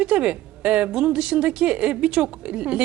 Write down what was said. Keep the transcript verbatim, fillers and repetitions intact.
Tabii. Ee, bunun dışındaki e, birçok.